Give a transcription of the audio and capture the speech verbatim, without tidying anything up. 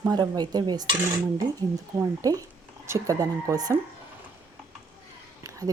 ఉప్మా రవ్వ అయితే వేస్తున్నామండి. ఎందుకు అంటే చిక్కదనం కోసం. అది.